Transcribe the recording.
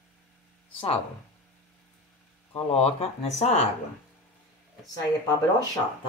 Sal. Coloca nessa água. Isso aí é pra broxar, tá?